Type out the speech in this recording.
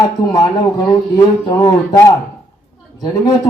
તું માનવ ખરો, દેવ તણો અવતાર જન્મ્યો તું.